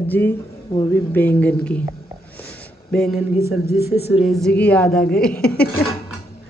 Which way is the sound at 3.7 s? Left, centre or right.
Left.